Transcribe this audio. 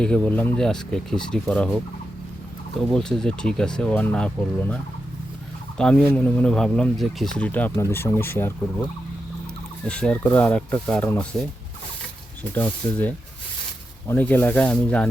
ডেকে বললাম যে আজকে খিচুড়ি করা হোক। তো বলছে যে ঠিক আছে, ও আর না করলো না। তো আমিও মনে মনে ভাবলাম যে খিচুড়িটা আপনাদের সঙ্গে শেয়ার করব। শেয়ার করার আর একটা কারণ আছে, সেটা হচ্ছে যে অনেক এলাকায় আমি জানি।